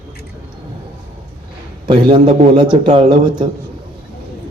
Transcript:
पहिल्यांदा बोलायचं टाळलं होतं.